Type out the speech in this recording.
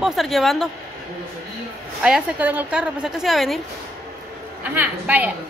Puedo estar llevando. Allá se quedó en el carro, pensé que se iba a venir. Ajá, vaya.